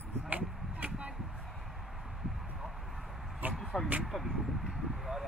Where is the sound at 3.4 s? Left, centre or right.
Right.